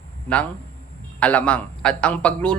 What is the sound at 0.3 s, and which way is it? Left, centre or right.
Speech, centre.